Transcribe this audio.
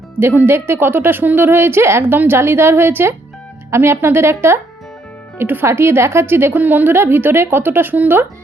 দেখুন দেখতে কতটা সুন্দর হয়েছে, একদম জালিদার হয়েছে। আমি আপনাদের একটা একটু ফাটিয়ে দেখাচ্ছি। দেখুন বন্ধুরা, ভিতরে কতটা সুন্দর।